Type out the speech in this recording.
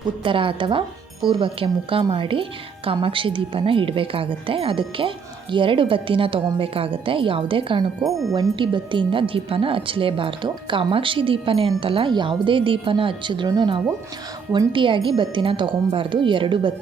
ಉತ್ತರ ಅಥವಾ ಪೂರ್ವಕ್ಕೆ ಮುಖ ಮಾಡಿ ಕಾಮಾಕ್ಷಿ ದೀಪನ ಇಡಬೇಕಾಗತ್ತೆ. ಅದಕ್ಕೆ ಎರಡು ಬತ್ತಿನ ತೊಗೊಬೇಕಾಗತ್ತೆ. ಯಾವುದೇ ಕಾರಣಕ್ಕೂ ಒಂಟಿ ಬತ್ತಿಯಿಂದ ದೀಪನ ಹಚ್ಚಲೇಬಾರ್ದು. ಕಾಮಾಕ್ಷಿ ದೀಪನೇ ಅಂತಲ್ಲ, ಯಾವುದೇ ದೀಪನ ಹಚ್ಚಿದ್ರೂ ನಾವು ಒಂಟಿಯಾಗಿ ಬತ್ತಿನ ತೊಗೊಬಾರ್ದು. ಎರಡು ಬತ್ತಿ.